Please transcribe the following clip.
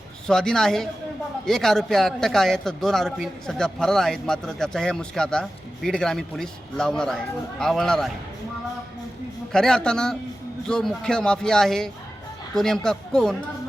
स्वाधीन आहे. एक आरोपी अटक आहे तर दोन आरोपी सध्या फरार आहेत. मात्र त्याचा हे मुसका आता बीड ग्रामीण पोलीस लावणार आहे, आवळणार आहे. खऱ्या अर्थानं जो मुख्य माफिया आहे तो नेमका कोण?